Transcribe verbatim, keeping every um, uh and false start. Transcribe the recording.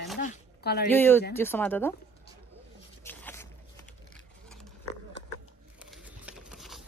यो यो त्यो समात त।